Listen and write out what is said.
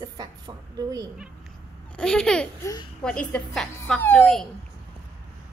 The fat frog doing? What is the fat frog doing?